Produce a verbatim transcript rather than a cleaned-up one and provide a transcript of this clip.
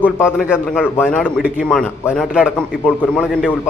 ഉൽപാദന കേന്ദ്രങ്ങൾ വയനാടും ഇടുക്കിയുമാണ്. വയനാട്ടിലടക്കം ഇപ്പോൾ കുരുമുളകിന്റെ ഉൽപാദനം.